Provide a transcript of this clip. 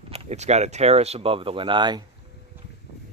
It's got a terrace above the lanai.